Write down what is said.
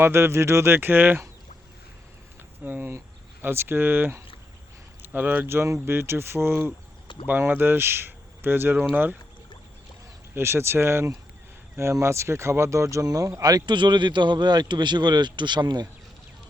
আমাদের ভিডিও দেখে আজকে আরও একজন বিউটিফুল বাংলাদেশ পেজের ওনার এসেছেন মাছকে খাবার দেওয়ার জন্য। আর একটু জোরে দিতে হবে, আর একটু বেশি করে, একটু সামনে।